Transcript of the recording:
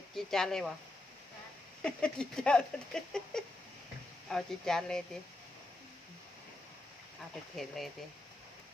จี๊ดจ๊าดเลยวะ จี๊ดจ๊าดเลยติ เอาจี๊ดจ๊าดเลยติ เอาเผ็ดๆ เลยติ